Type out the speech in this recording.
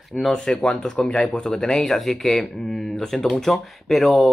No sé cuántos cómics habéis puesto que tenéis, así que lo siento mucho, pero.